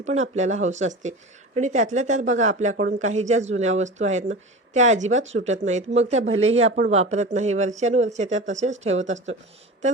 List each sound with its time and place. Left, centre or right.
0.0 s speech: right